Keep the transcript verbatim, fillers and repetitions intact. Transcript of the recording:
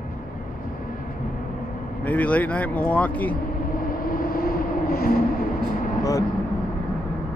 Maybe late night Milwaukee. But